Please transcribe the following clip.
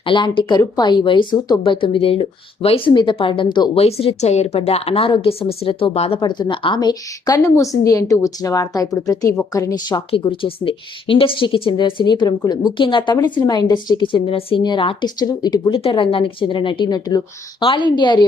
అలాంటి కరుప్పాయి వయసు 99 ఏళ్లు. వయసు మీద పడడంతో వయసు రీత్యా ఏర్పడ్డ అనారోగ్య సమస్యలతో బాధపడుతున్న ఆమె కన్ను మూసింది అంటూ వచ్చిన వార్త ఇప్పుడు ప్రతి ఒక్కరిని షాక్ కి గురిచేసింది. ఇండస్ట్రీకి చెందిన సినీ ప్రముఖులు, ముఖ్యంగా తమిళ సినిమా ఇండస్ట్రీకి చెందిన సీనియర్ ఆర్టిస్టులు, ఇటు బుల్లితెర రంగానికి చెందిన నటీనటులు, ఆల్ ఇండియా.